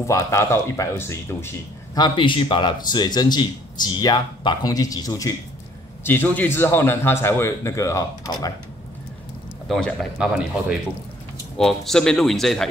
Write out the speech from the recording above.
法达到121度 C，它必须把它水蒸气挤压，把空气挤出去，挤出去之后呢，它才会那个哈。好，来，等我一下，来，麻烦你后退一步，我顺便录影这一台。